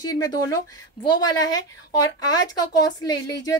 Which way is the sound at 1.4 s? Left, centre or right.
Centre.